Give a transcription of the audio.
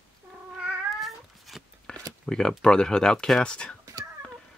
We got Brotherhood Outcast.